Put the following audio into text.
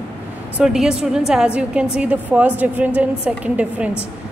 So dear students, as you can see, the first difference and second difference.